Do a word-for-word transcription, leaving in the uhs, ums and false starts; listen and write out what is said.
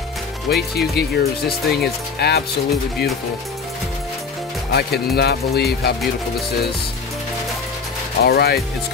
Wait till you get yours. This thing is absolutely beautiful. I cannot believe how beautiful this is. All right, it's